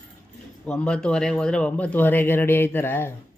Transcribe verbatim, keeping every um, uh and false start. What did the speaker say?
ಒಂಬತ್ತುವರೆಗೆ ಹೋದರೆ ಒಂಬತ್ತುವರೆಗೆ ರೆಡಿ ಆಯ್ತಾರ.